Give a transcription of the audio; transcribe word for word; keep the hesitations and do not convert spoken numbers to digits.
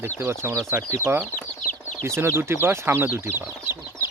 দেখতে পাচ্ছি আমরা চারটি পা, পিছনে দুটি পা, সামনে দুটি পা।